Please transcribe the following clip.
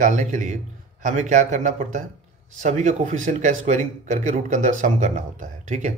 निकालने के लिए हमें क्या करना पड़ता है, सभी का कोफिशिएंट का स्क्वायरिंग करके रूट के अंदर सम करना होता है, ठीक है।